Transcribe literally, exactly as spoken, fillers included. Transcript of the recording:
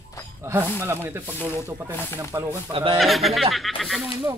Ah, malamang ito pagluluto pa tayo ng sinampalukan. Pag Abay, talaga. Tanungin mo.